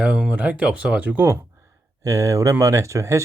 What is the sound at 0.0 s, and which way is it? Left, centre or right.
Speech, centre.